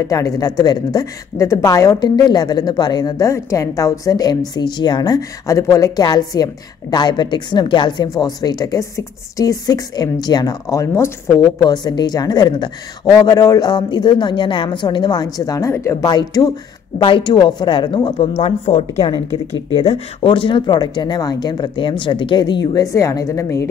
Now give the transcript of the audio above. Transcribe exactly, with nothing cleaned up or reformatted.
ആണ് ഇതിന്റെ അകത്ത് വരുന്നത്. ഇതിന്റെ അകത്ത് ബയോട്ടിന്റെ ലെവൽ എന്ന് പറയുന്നത് ten thousand M C G ആണ്. അതുപോലെ കാൽസ്യം, ഡയബറ്റിക്സിനും കാൽസ്യം ഫോസ്ഫേറ്റ് ഒക്കെ sixty six M G ആണ്. Almost four percentage ആണ് വരുന്നത്. ഓവറോൾ ഇത് ഞാൻ ആമസോണിൽ നിന്ന് വാങ്ങിച്ചതാണ്. Buy two buy two offer ആയിരുന്നു. അപ്പം വൺ ഫോർട്ടിക്കാണ് എനിക്കിത് കിട്ടിയത്. ഒറിജിനൽ പ്രോഡക്റ്റ് തന്നെ വാങ്ങിക്കാൻ പ്രത്യേകം ശ്രദ്ധിക്കുക. ഇത് U S A ആണ് ഇതിന്റെ മെയ്ഡ്.